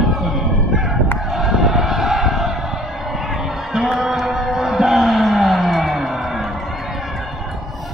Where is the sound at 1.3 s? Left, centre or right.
Centre.